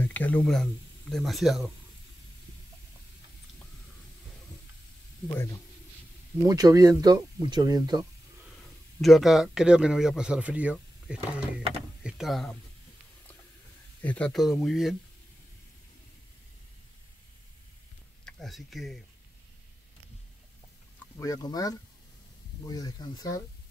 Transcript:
Que alumbran demasiado. Bueno, mucho viento, mucho viento. Yo acá creo que no voy a pasar frío. Está todo muy bien. Así que voy a comer, voy a descansar.